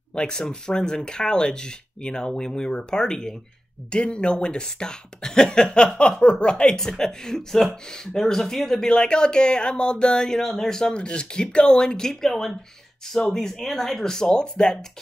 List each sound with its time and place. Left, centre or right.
0.1 s speech: centre
5.9 s a sound: centre
6.4 s speech: centre